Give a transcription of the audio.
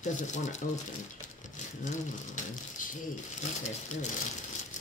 Doesn't want to open. Come on. Gee. Okay, there we go.